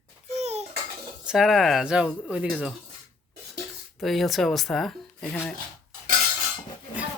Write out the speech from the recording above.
সারা যাও ওইদিকে যাও। তো এই হচ্ছে অবস্থা এখানে।